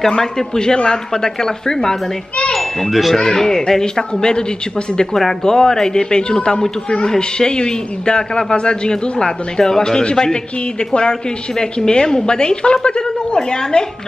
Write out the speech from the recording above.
Fica mais tempo gelado pra dar aquela firmada, né? Vamos deixar ele aí. A gente tá com medo de, tipo assim, decorar agora e de repente não tá muito firme o recheio e dá aquela vazadinha dos lados, né? Então acho que a gente vai ter que decorar o que estiver aqui mesmo, mas daí a gente fala pra ele não olhar, né?